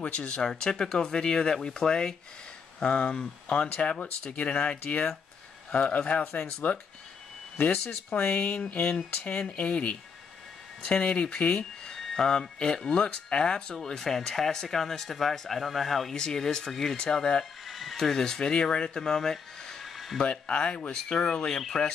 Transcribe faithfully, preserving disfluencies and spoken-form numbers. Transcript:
Which is our typical video that we play um, on tablets to get an idea uh, of how things look. This is playing in ten eighty, ten eighty p. Um, it looks absolutely fantastic on this device. I don't know how easy it is for you to tell that through this video right at the moment, but I was thoroughly impressed.